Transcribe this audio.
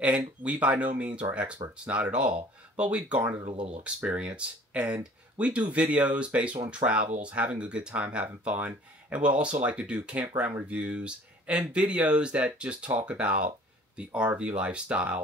And we by no means are experts, not at all, but we've garnered a little experience, and we do videos based on travels, having a good time, having fun. And we'll also like to do campground reviews and videos that just talk about the RV lifestyle.